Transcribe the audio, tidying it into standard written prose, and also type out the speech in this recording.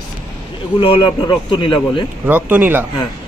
এগুলো হলো আপনার রক্তনীলা বলে। রক্তনীলা। হ্যাঁ।